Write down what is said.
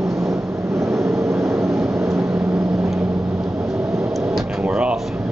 And we're off.